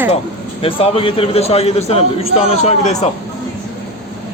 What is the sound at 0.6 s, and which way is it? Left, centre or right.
A man's voice, left.